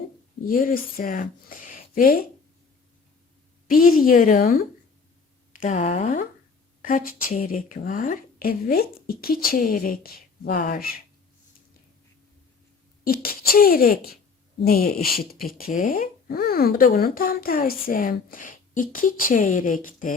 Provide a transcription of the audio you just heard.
Yarısı. Ve bir yarım da kaç çeyrek var? Evet, iki çeyrek var. İki çeyrek neye eşit peki? Bu da bunun tam tersi. İki çeyrekte.